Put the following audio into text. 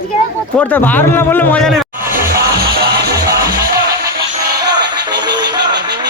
পড়তে ভাইরাল না বললে মজা নেই।